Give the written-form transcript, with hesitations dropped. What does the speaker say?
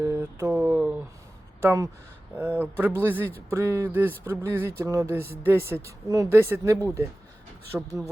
То там десь приблизительно десь 10, ну, 10 не буде, щоб.